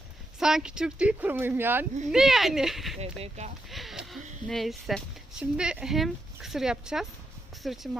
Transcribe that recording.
Sanki Türk Dil Kurumuyum yani. Ne yani? TDK. Neyse. Şimdi hem kısır yapacağız. Kısır için.